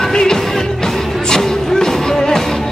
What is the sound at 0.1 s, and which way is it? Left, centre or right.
Music, left.